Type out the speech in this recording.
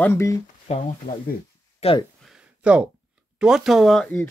1B sounds like this. Okay, so Tuatara is